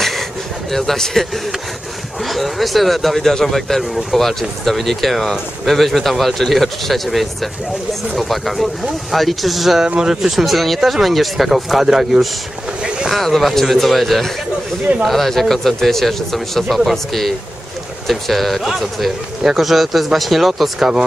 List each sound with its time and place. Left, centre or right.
0.7 s a man's voice: centre
2.2 s speech: centre
9.8 s speech: centre
10.4 s speech: centre
13.1 s speech: centre